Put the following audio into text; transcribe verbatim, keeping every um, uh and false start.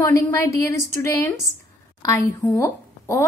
Morning, my dear students. I hope all